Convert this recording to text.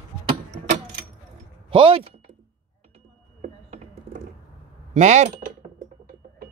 Hogy? Mert?